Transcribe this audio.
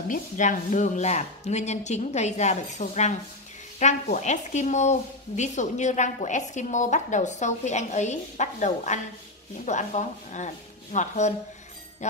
Biết rằng đường là nguyên nhân chính gây ra bệnh sâu răng. Răng của Eskimo, ví dụ như răng của Eskimo bắt đầu sâu khi anh ấy bắt đầu ăn những đồ ăn có ngọt hơn.